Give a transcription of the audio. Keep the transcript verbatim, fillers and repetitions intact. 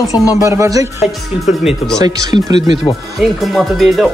So'mdan berib berjak. Sakkiz xil predmeti bor. Sakkiz xil predmeti bor. Eng qimmati bu yerda.